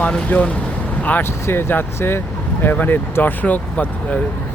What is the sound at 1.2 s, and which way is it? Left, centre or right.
Speech, left.